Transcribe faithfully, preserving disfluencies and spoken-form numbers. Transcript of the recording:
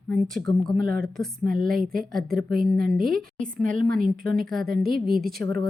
మంచి గుమగుమలాడుతూ స్మెల్ అయితే అదిరిపోయిందండి. ఈ స్మెల్ మన ఇంట్లోనే కాదండి, వీధి చివరి.